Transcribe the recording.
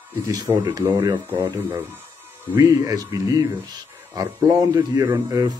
It is for the glory of God alone. We as believers are planted here on earth.